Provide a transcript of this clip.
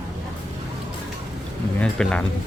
นี่น่าจะเป็นร้าน